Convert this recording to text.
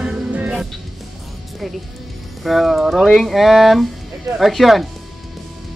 Ya. Ready. Rolling and action.